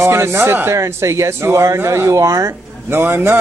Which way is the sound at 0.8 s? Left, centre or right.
Right.